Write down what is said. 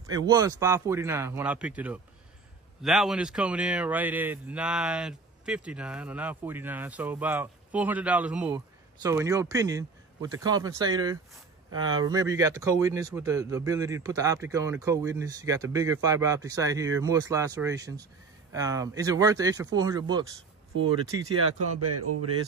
It was $549 when I picked it up. That one is coming in right at $959 or $949, so about $400 more. So in your opinion, with the compensator, remember you got the co-witness with the ability to put the optic on the co-witness. You got the bigger fiber optic sight here, more slide serrations. Is it worth the extra 400 bucks for the TTI Combat over the